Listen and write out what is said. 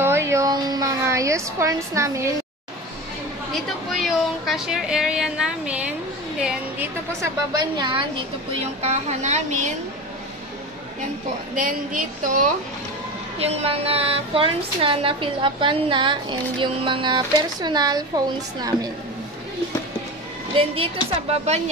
Yung mga use forms namin. Dito po yung cashier area namin. Then, dito po sa baba niya, dito po yung kaha namin. Yan po. Then, dito, yung mga forms na na-fill upan na and yung mga personal phones namin. Then, dito sa baba niya,